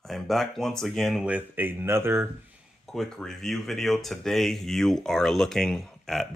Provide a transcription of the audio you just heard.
I'm back once again with another quick review video. Today you are looking at